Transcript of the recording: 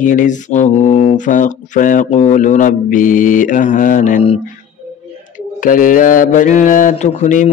رزقه فيقول ربي أهانن. كلا بل لا تكرمون.